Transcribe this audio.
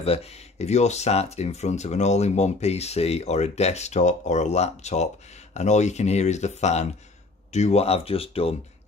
If you're sat in front of an all-in-one PC or a desktop or a laptop and all you can hear is the fan, do what I've just done.